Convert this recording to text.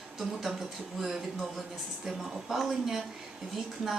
Тому там потребує відновлення система опалення, вікна.